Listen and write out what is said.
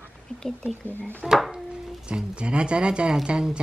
開けてください。ちゃんちゃらちゃらちゃらちゃんちゃ。